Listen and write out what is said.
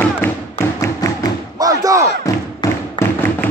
Mantap.